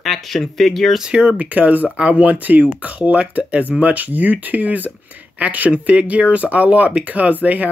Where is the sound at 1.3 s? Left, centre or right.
Right.